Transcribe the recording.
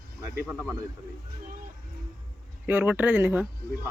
నడ్డి పంట పంట తీస్తుంది. ఎవరు కొట్టలేదు నీకు? మీ.